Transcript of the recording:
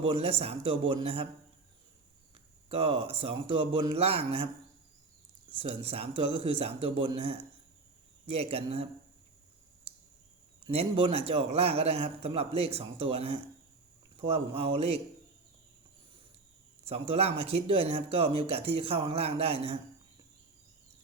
บนและ 3 ตัวบนนะครับ ก็ 2 ตัวบนล่างนะครับ ส่วน 3 ตัวก็คือ 3 ตัวบนนะฮะ แยกกันนะครับ เน้นบนอาจจะออกล่างก็ได้ครับสำหรับเลข 2 ตัวนะฮะ เพราะว่าผมเอาเลข 2 ตัวล่างมาคิดด้วยนะครับ ก็มีโอกาสที่จะเข้าข้างล่างได้นะฮะ